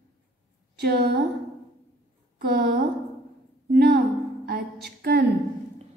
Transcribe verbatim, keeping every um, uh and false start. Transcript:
च क न अचकन।